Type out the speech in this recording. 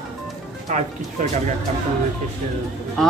आज किस प्रकार का कार्यक्रम है, कैसे?